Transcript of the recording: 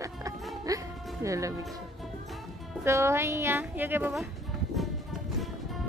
Lalamig siya. So, hiya. Yagay baba.